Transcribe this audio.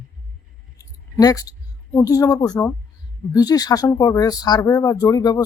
Next 29 নম্বর প্রশ্ন, British শাসন পর্বে সার্ভে বা জরিপ।